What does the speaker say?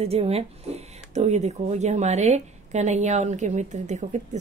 सजे हुए हैं। तो ये देखो, ये हमारे कन्हैया और उनके मित्र, देखो कितने।